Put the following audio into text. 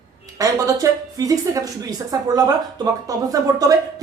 এখন কথা হচ্ছে ফিজিক্সের ক্ষেত্রে শুধু ইসাক স্যার পড়লে হবে না, তোমাকে তপন স্যার পড়তে হবে।